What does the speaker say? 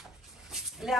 એટલે.